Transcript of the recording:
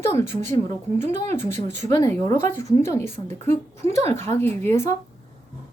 궁전을 중심으로, 공중전을 중심으로 주변에 여러 가지 궁전이 있었는데 그 궁전을 가기 위해서.